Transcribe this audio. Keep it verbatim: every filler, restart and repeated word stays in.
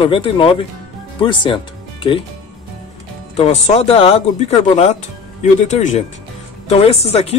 noventa e nove por cento, ok? Então é só da água, bicarbonato e o detergente. Então esses aqui